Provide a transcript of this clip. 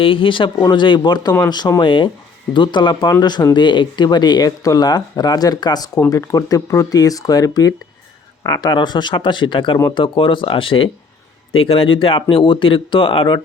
এই হিসাব অনুযায়ী বর্তমান সময়ে দোতলা ফাউন্ডেশন দিয়ে একটি বাড়ি একতলা রাজের কাজ কমপ্লিট করতে প্রতি স্কোয়ার ফিট 1887 টাকার মতো খরচ আসে। তো এখানে যদি আপনি অতিরিক্ত আরও